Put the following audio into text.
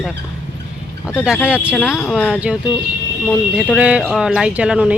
দেখো অত দেখা যাচ্ছে না, যেহেতু ভেতরে লাইট জ্বালানো নেই।